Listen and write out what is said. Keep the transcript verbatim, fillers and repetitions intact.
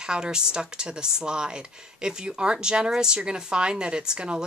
Powder stuck to the slide. If you aren't generous, you're gonna find that it's gonna look